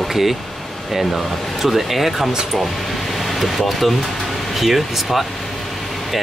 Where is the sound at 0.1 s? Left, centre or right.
Centre.